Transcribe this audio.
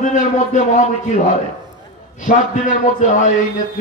দিনের মধ্যে মহামিছিল হয়, 7 দিনের মধ্যে হয় এই নেতৃত্ব।